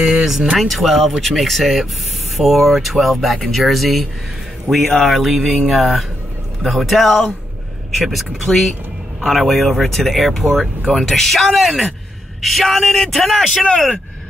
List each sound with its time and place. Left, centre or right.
0.0 s a sound: right
0.6 s speech: centre
7.1 s speech: centre